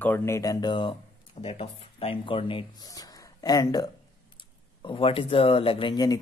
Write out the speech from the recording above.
Coordinate and that of time coordinate, and what is the Lagrangean